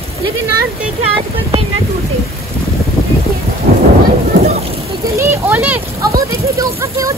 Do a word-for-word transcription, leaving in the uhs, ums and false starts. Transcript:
लेकिन आज देखिए आज कोई पेड़ ना टूटे। देखिए बिजली ओले, अब वो देखिए जो ऊपर से वो।